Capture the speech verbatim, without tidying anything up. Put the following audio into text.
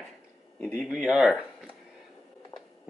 Indeed we are.